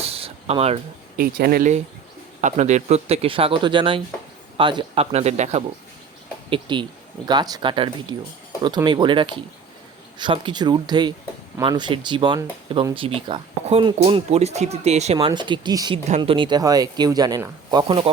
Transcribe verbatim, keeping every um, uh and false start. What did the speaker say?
আমার এই চ্যানেলে আপনাদের প্রত্যেককে স্বাগত জানাই। আজ আপনাদের দেখাবো একটি গাছ কাটার ভিডিও। প্রথমেই বলে রাখি, সব কিছুর ঊর্ধ্বে মানুষের জীবন এবং জীবিকা। কখন কোন পরিস্থিতিতে এসে মানুষকে কী সিদ্ধান্ত নিতে হয় কেউ জানে না। কখনো।